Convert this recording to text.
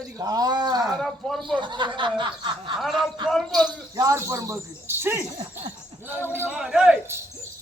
ஆடா பொறம்போக்கு. ஆடா பொறம்போக்கு. யார் பொறம்போக்கு? சீ. முடியுமா? டேய்.